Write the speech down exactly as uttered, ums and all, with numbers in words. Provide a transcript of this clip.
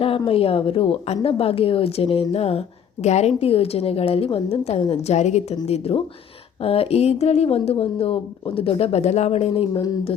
ಸಿದ್ದರಾಮಯ್ಯ ಅವರು ಅನ್ನಭಾಗ್ಯ ಯೋಜನೆಯನ್ನು ಗ್ಯಾರಂಟಿ ಯೋಜನೆಗಳಲ್ಲಿ ಒಂದನ್ನು ತ ಜಾರಿಗೆ ತಂದಿದ್ದರು. ಇದರಲ್ಲಿ ಒಂದು ಒಂದು ಒಂದು ದೊಡ್ಡ ಬದಲಾವಣೆಯನ್ನು ಇನ್ನೊಂದು.